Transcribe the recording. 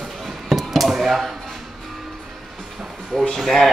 Oh yeah. What was she mad